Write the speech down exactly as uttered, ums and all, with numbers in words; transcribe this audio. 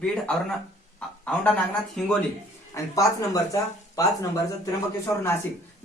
बीड, औरणा औंढा नागनाथ हिंगोली आणि पाच नंबरचा पाच नंबरचा त्र्यंबकेश्वर नाशिक.